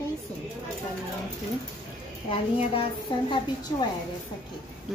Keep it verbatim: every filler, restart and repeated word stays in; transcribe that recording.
e cinco. Essa linha aqui é a linha da Santa Beachwear, essa aqui.